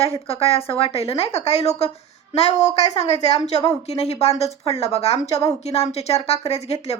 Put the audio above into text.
आहेत का काय असं वाटायला नाही का काही लोक. नाही हो, काय सांगायचंय, आमच्या भावकीनं ही बांधच फोडला बघा. आमच्या भावकीनं आमच्या चार काकऱ्याच घेतल्या.